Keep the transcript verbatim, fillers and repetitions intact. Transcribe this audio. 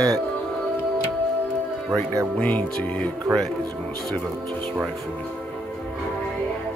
Break that wing till you hear it crack. It's gonna sit up just right for you.